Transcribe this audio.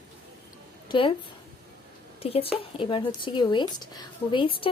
12, ঠিক আছে। এবার হচ্ছে কি ওয়েস্টটা।